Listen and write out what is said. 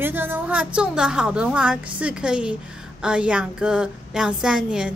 觉得的话，种的好的话是可以，养个2、3年。